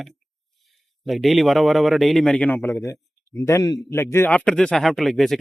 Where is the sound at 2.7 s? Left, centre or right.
Left.